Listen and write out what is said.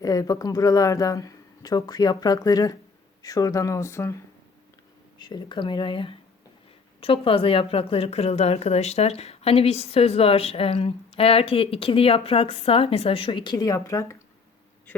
Bakın buralardan çok yaprakları şuradan olsun. Şöyle kameraya. Çok fazla yaprakları kırıldı arkadaşlar. Hani bir söz var. Eğer ki ikili yapraksa, mesela şu ikili yaprak.